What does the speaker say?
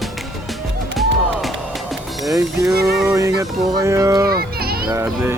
Thank you. Ingat po kayo. Grabe.